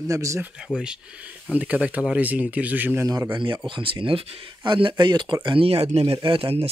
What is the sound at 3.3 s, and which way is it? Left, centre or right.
Speech, right.